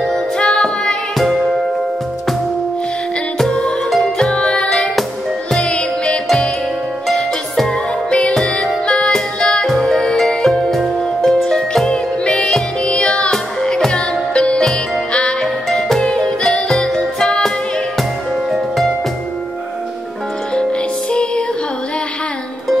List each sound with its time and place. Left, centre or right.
0.4 s music: centre
3.3 s music: centre
15.4 s music: centre
16.0 s music: centre
16.4 s music: centre
21.1 s music: centre